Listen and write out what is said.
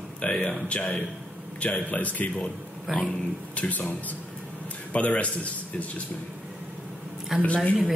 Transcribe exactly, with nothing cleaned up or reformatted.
They um, Jay Jay plays keyboard Right. on two songs, but the rest is, is just me. And Loner.